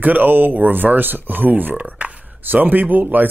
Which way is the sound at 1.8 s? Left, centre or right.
Right.